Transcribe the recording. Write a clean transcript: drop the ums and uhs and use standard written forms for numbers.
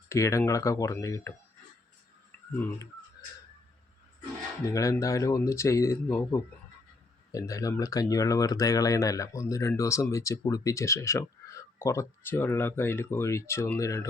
കീടങ്ങളൊക്കെ കുറഞ്ഞ് കിട്ടും. നിങ്ങളെന്തായാലും ഒന്ന് ചെയ്ത് നോക്കൂ. എന്തായാലും നമ്മൾ കഞ്ഞിവെള്ളം വെറുതെ കളയണമല്ല. അപ്പോൾ 1-2 ദിവസം വെച്ച് പുളിപ്പിച്ച ശേഷം കുറച്ച് വെള്ളമൊക്കെ അതിൽ ഒഴിച്ച് 1-2.